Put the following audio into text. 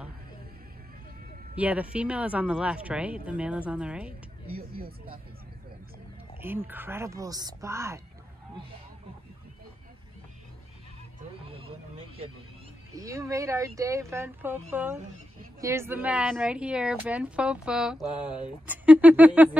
Yeah, the female is on the left, right? The male is on the right. Incredible spot. You made our day, Ben Popo. Here's the man right here, Ben Popo. Bye.